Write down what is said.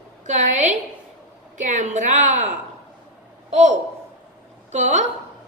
कै, कैमरा। ओ, क।